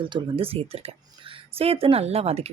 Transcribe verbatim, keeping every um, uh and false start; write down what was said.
தூள் வந்து சேர்த்துருக்கேன். சேர்த்து நல்லா வதக்கி.